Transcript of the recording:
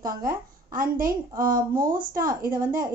இருக்காங்க. And then மோஸ்ட்டாக இதை வந்து.